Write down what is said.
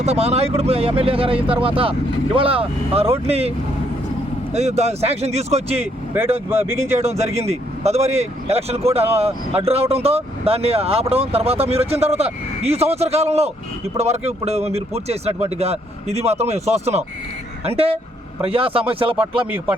మా నాయకుడు ఎమ్మెల్యే గారు అయిన తర్వాత ఇవాళ ఆ రోడ్ని శాంక్షన్ తీసుకొచ్చి వేయడం, బిగించేయడం జరిగింది. తదుపరి ఎలక్షన్ కోడ్ అడ్డు రావడంతో దాన్ని ఆపడం, తర్వాత మీరు వచ్చిన తర్వాత ఈ సంవత్సర కాలంలో ఇప్పటి వరకు ఇప్పుడు మీరు పూర్తి చేసినటువంటి ఇది మాత్రం మేము చూస్తున్నాం. అంటే ప్రజా సమస్యల పట్ల మీకు.